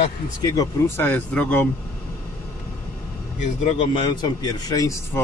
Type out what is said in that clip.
Chińskiego Prusa jest drogą mającą pierwszeństwo.